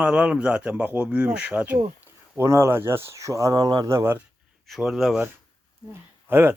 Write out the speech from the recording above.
Alalım zaten. Bak o büyümüş hatun. Bu. Onu alacağız. Şu aralarda var. Şurada var. Evet.